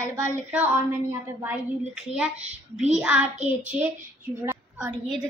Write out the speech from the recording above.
बार लिख रहा हूँ और मैंने यहाँ पे YU लिख लिया है, VRAJ युवराज। और ये।